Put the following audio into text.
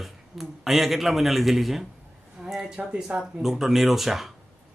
અહીંયા કેટલા મહિના લીધેલી છે? અહીંયા 6થી 7 મહિના. ડૉક્ટર નીરવ શાહ.